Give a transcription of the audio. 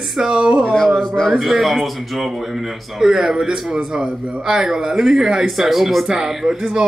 So hard, bro. This was my most enjoyable Eminem song. Yeah, bro, this one was hard, bro. I ain't gonna lie. Let me hear how you start one more time, bro. Just one